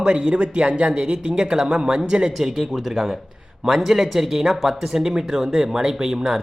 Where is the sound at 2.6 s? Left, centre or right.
Centre.